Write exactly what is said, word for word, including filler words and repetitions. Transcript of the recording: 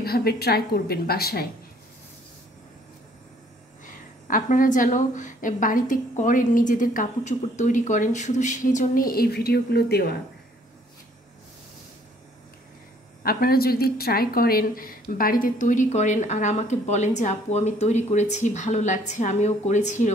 এভাবে ট্রাই করবেন বাসায়। আপনারা যেন বাড়িতে করেন, নিজেদের কাপড় চোপড় তৈরি করেন, শুধু সেই জন্যেই এই ভিডিওগুলো দেওয়া। আপনারা যদি ট্রাই করেন, বাড়িতে তৈরি করেন আর আমাকে বলেন যে আপু আমি তৈরি করেছি, ভালো লাগছে, আমিও করেছি।